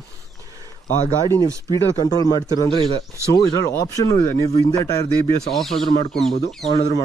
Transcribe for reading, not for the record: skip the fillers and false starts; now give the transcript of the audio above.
ಆ ಗಾಡಿ ನೀವು ಸ್ಪೀಡಲ್ಲಿ ಕಂಟ್ರೋಲ್ ಮಾಡ್ತೀರಂದ್ರೆ ಇದೆ. ಸೊ ಇದರಲ್ಲಿ ಆಪ್ಷನ್ನು ಇದೆ, ನೀವು ಹಿಂದೆ tyre ABS of ಆದರೂ ಮಾಡ್ಕೊಬೋದು, ಆನ್ ಆದರೂ.